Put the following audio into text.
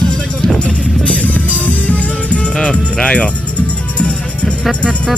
O, rajo.